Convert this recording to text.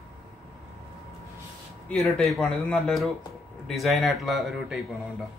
ഈ ഒരു ടൈപ്പാണ്. ഇത് നല്ലൊരു ഡിസൈൻ ആയിട്ടുള്ള ഒരു ടൈപ്പാണ് കണ്ടോ.